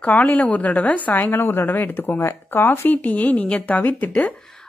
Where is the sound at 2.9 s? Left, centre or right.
Left.